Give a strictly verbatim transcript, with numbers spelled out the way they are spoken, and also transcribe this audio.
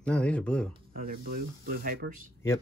No, these are blue. Oh, they're blue? Blue hypers? Yep.